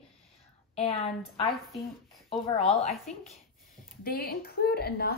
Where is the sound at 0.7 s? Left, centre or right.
Centre.